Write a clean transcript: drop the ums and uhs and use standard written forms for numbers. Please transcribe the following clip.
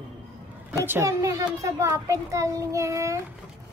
अच्छा। देखिए हम सब ओपन कर लिए हैं।